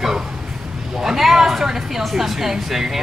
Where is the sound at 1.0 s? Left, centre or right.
Centre.